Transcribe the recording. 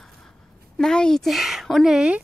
나 이제 오늘.